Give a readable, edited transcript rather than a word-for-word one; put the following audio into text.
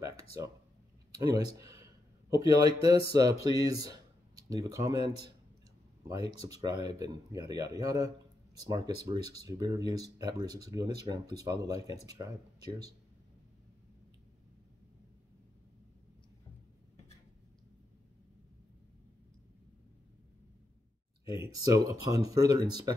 Back. So anyways, hope you like this. Please leave a comment, like, subscribe, and yada, yada, yada. It's Marcus, Brewery 602 Beer Reviews, at Brewery 602 on Instagram. Please follow, like, and subscribe. Cheers. Hey, so upon further inspection,